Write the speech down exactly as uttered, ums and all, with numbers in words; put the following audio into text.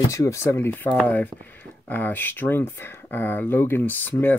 Two of seventy-five, uh, strength, uh, Logan Smith.